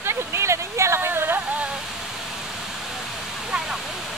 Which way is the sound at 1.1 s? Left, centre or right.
Right.